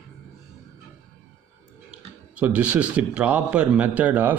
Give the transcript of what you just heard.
So this is the proper method of